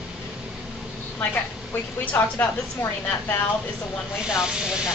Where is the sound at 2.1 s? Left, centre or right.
Left.